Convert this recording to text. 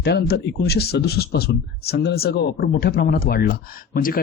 त्यानंतर 1967 पासून संगणकाचा वापर मोठ्या प्रमाणात वाढला. म्हणजे काय?